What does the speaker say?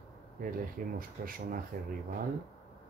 Elegimos personaje rival.